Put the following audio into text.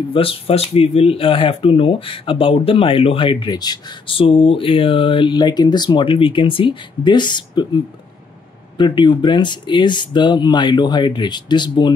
First we will have to know about the mylohyoid ridge. So like in this model we can see this protuberance is the mylohyoid ridge. This bony